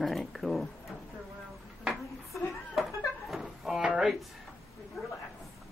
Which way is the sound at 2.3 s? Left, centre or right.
Centre.